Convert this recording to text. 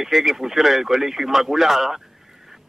que funciona en el Colegio Inmaculada.